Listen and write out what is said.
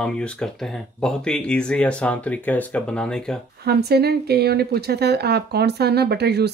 हम यूज़ करते हैं। बहुत ही इजी आसान तरीका है इसका बनाने का। हमसे ना कईयों ने पूछा था आप कौन सा ना बटर यूज़।